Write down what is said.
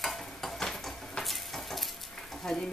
हरी।